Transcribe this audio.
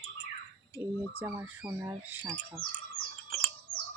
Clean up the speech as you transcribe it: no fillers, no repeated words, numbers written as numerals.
এই হচ্ছে আমার সোনার শাঁখা।